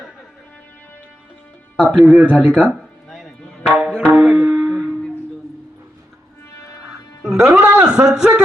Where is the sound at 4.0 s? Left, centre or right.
Right.